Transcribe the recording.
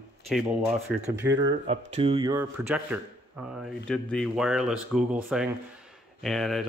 Cable off your computer up to your projector. I did the wireless Google thing, and I